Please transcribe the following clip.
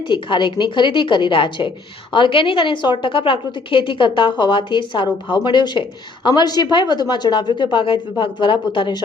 ખારેકની ખરીદી કરી રહ્યા છે. ઓર્ગેનિક અને 100% પ્રાકૃતિક ખેતી કરતા હોવાથી સારો ભાવ મળ્યો છે. અમરશીભાઈ વધુમાં જણાવ્યું કે બાગાયત વિભાગ દ્વારા પોતાને